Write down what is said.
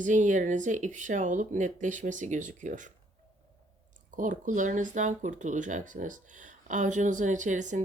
Sizin yerinize ifşa olup netleşmesi gözüküyor. Korkularınızdan kurtulacaksınız. Avucunuzun içerisinde.